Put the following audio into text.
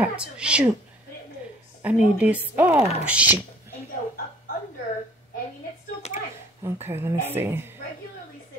Shoot. I need this. Oh, shoot. And go up under. I mean, it's still climbing. Okay, let me see.